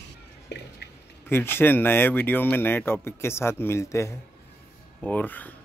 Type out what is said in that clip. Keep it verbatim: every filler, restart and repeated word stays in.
फिर से नए वीडियो में नए टॉपिक के साथ मिलते हैं और।